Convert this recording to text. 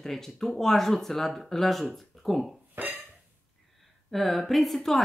Trece. Tu o ajuți, îl ajuți. Cum? Prin situații.